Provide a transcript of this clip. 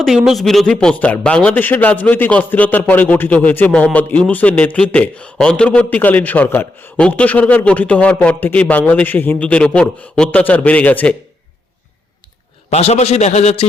ইউনূস বিরোধী পোস্টার। বাংলাদেশের রাজনৈতিক অস্থিরতার পরে গঠিত হয়েছে মোহাম্মদ ইউনূসের নেতৃত্বে অন্তর্বর্তীকালীন সরকার। উক্ত সরকার গঠিত হওয়ার পর থেকেই বাংলাদেশে হিন্দুদের ওপর অত্যাচার বেড়ে গেছে। পাশাপাশি দেখা যাচ্ছে